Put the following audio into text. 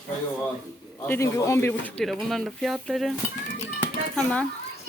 Dediğim gibi 11,5 lira bunların da fiyatları. Hemen.